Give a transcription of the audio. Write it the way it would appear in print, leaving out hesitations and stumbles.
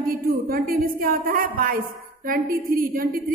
22, 20 means क्या होता है? 22। 23, 23।